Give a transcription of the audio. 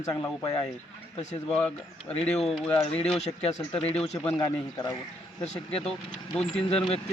चांगला उपाय आहे. तसेच रेडिओ शक्य असेल तर रेडिओचे पण गाणे हे करावं. तर शक्यतो 2-3 जण व्यक्ती.